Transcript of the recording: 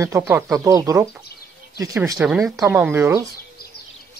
Toprakla doldurup dikim işlemini tamamlıyoruz.